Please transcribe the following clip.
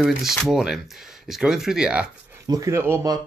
Doing this morning is going through the app, looking at all my